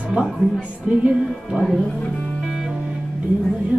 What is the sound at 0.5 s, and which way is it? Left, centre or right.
Music, centre.